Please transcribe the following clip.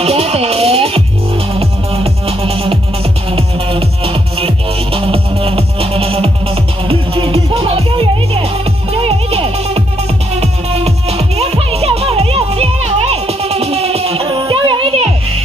丢远一点，丢远一点。你要看一下有没有人要接了，哎，丢远一点。